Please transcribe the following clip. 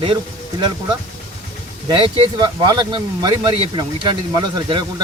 లేరు పిల్లలు కూడా. దయచేసి వాళ్ళకి మేము మరీ మరీ చెప్పినాము, ఇట్లాంటిది మరోసారి జరగకుండా.